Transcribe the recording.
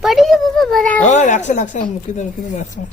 પડી ગયું પપ્પા, બરાબર. હા, લાગશે લાગશે, મૂકી દે, મૂકી દે, મારશે.